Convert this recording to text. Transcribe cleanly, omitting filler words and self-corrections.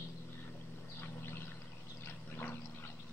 (no speech)